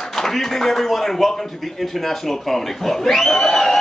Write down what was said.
Good evening, everyone, and welcome to the International Comedy Club.